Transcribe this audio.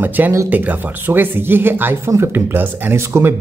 Channel Techgrapher. So guys, ये है iPhone 15 Plus and इसको मैं